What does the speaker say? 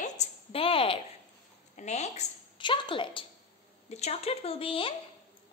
It's bear. Next, chocolate. The chocolate will be in